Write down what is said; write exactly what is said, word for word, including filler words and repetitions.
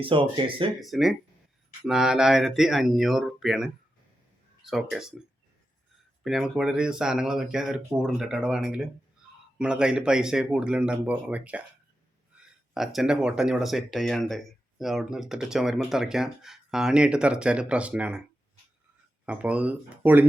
ഈ സോക്കേസിന് നാലായിരത്തി അഞ്ഞൂറ് റുപ്യാണ് സോക്കേസിന്. പിന്നെ നമുക്കിവിടെ ഒരു സാധനങ്ങൾ വെക്കാൻ ഒരു കൂടുണ്ട് കേട്ടോ. അവിടെ വേണമെങ്കിൽ നമ്മളെ കയ്യിൽ പൈസ കൂടുതലുണ്ടാകുമ്പോൾ വെക്കാം. അച്ഛന്റെ ഫോട്ടോ ഇനി ഇവിടെ സെറ്റ് ചെയ്യാണ്ട് അവിടെ നിന്ന് എടുത്തിട്ട് ചുമരുമ്പോൾ തറയ്ക്കാൻ ആണിയായിട്ട് തറച്ചാൽ പ്രശ്നമാണ്. അപ്പോൾ അത് പൊളിഞ്ഞ്.